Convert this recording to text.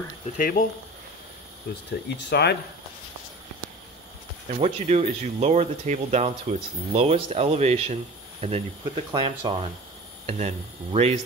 The table goes to each side. And what you do is you lower the table down to its lowest elevation, and then you put the clamps on and then raise.